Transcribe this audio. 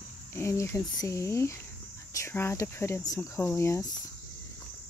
And you can see I tried to put in some coleus.